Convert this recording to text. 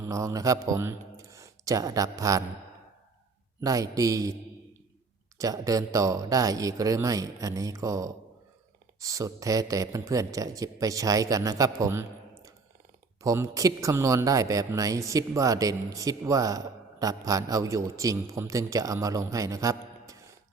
น้องๆนะครับผม จะดับผ่าน ได้ดี จะเดินต่อได้อีกหรือไม่ อันนี้ก็ สุดแท้แต่เพื่อนๆจะหยิบไปใช้กันนะครับผม ผมคิดคำนวณได้แบบไหน คิดว่าเด่น คิดว่าดับผ่านเอาอยู่จริง ผมถึงจะเอามาลงให้นะครับ